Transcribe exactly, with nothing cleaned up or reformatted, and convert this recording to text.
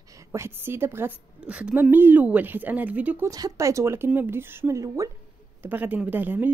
واحد السيدة بغات الخدمة من الأول، حيت أنا هذا الفيديو كنت حطيته ولكن ما بديتوش من الأول، دابا غادي نبدا لها من.